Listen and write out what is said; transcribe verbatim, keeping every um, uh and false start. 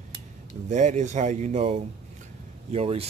That is how you know your